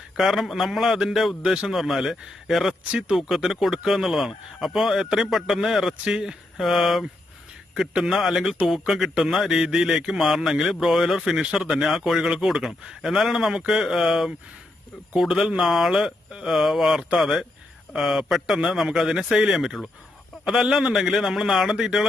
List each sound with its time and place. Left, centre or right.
0.2 s speech: centre
6.1 s speech: centre
6.6 s speech: centre
8.2 s speech: centre
15.5 s speech: centre